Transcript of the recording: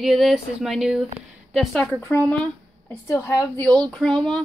This is my new Deathstalker Chroma. I still have the old Chroma.